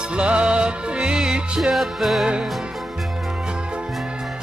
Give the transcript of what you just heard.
Love each other.